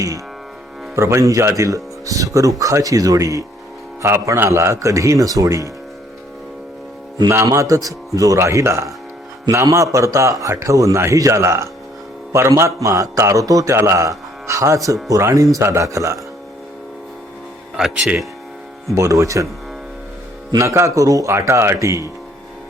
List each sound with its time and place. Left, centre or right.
0.9 s speech: right
4.4 s a man's voice: right
7.4 s a man's voice: right
13.7 s a man's voice: right
17.8 s speech: centre
18.9 s a man's voice: right
20.6 s a man's voice: right
21.3 s a man's voice: right